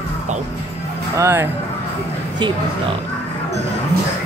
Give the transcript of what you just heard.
到，唉，keep 唔到。